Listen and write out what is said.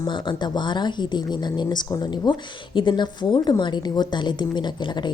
ಅಂತ ವಾರಾಹಿ ದೇವಿನ ನೆನೆಸ್ಕೊಂಡು ನೀವು ಇದನ್ನು ಫೋಲ್ಡ್ ಮಾಡಿ ನೀವು ತಲೆದಿಂಬಿನ ಕೆಳಗಡೆ.